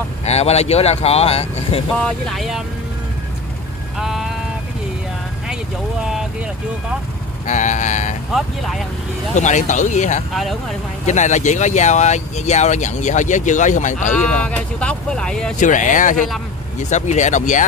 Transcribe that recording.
À, bên đây chưa ra kho hả? Kho với lại cái gì hai dịch vụ kia là chưa có. À. Hết với lại thằng gì đó. Thương mại điện tử gì hả? À đúng rồi, thương mại. Trên này là chỉ có giao ra nhận gì thôi chứ chưa có thương mại điện tử gì thôi. Siêu tốc với lại siêu rẻ, 25. Gì shop rẻ đồng giá.